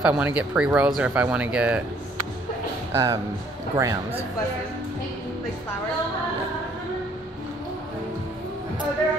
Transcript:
If I want to get pre-rolls or if I want to get grams. Like flour.